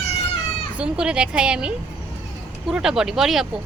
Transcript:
Zoom করে দেখাই আমি পুরোটা বডি। বডি আপু।